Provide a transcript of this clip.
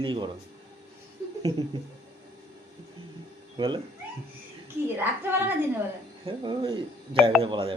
করো বলে। কি রাত্রেবেলা না দিনের বেলা? হ্যাঁ, ওই জায়গায় বলা যাবে।